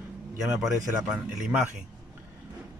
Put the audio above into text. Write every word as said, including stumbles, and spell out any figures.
Ya me aparece la, la imagen.